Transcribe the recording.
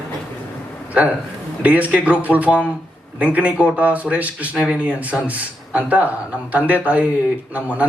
Sir, DSK Group full form Denkanikota Suresh Krishnaveni and Sons ಅಂತ. ನಮ್ಮ ತಂದೆ ತಾಯಿ ನಮ್ಮ ನನ್ನ.